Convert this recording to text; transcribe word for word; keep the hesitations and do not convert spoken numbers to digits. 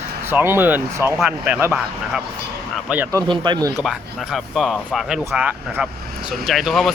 สองหมื่นสองพันแปดร้อย บาทนะครับอ่าประหยัดต้นทุนไปหมื่นกว่าบาทนะครับ ก็ฝากให้ลูกค้านะครับ สนใจโทรเข้ามา